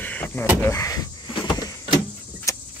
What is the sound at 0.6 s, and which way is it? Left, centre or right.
Speech, left.